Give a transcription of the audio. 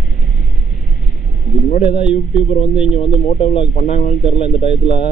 இதுக்கு முன்னாடி ஏதாவது யூடியூபர் வந்து இங்கே வந்து மோட்டோ விளாக் பண்ணாங்களான்னு தெரில இந்த டயத்தில்.